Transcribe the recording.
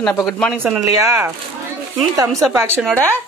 நான் இப்போ good morning சொன்னேன் இல்லையா? தம்ஸ் அப் ஆக்ஷனோட.